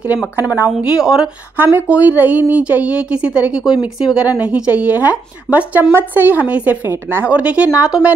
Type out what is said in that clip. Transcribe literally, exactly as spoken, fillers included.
के लिए मक्खन बनाऊंगी। और हमें कोई रई नहीं चाहिए, किसी तरह की कोई मिक्सी वगैरह नहीं चाहिए है, बस चम्मच से ही हमें इसे फेंटना है। और देखिए ना तो मैं।